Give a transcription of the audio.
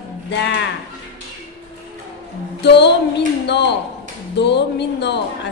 Da. Dominó, dominó. A